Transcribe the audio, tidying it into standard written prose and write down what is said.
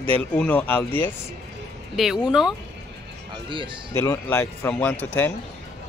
Del 1 al 10. De 1 Al 10. Like from 1 to 10.